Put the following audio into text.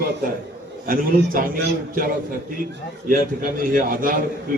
आहे आणि म्हणून चांगल्या उपचारासाठी या ठिकाणी हे आधार.